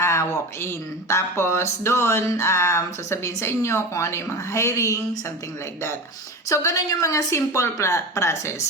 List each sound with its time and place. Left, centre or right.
0.0 s speech: left
6.5 s speech: left